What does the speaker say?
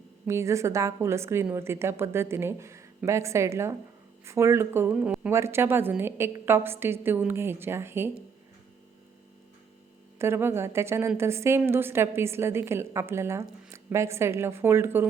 मी जसं दाखवलं स्क्रीनवरती त्या पद्धतीने बॅक साईडला फोल्ड करून वरच्या बाजूने एक टॉप स्टिच देऊन घ्यायची आहे. तर बघा, त्याच्यानंतर सेम दुसऱ्या पीसला देखील आपल्याला बॅक साईडला फोल्ड करून.